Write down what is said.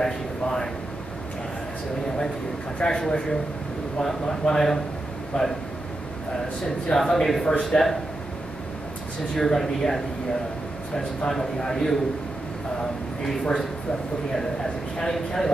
Actually combined. I said, you know, it might be a contractual issue, one item, but since, you know, I thought maybe the first step, since you're going to be at the, spend some time at the IU, maybe first looking at it as a county.